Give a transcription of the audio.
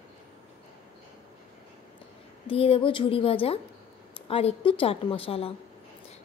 দিয়ে দেবো ঝুরি ভাজা আর একটু চাট মশলা।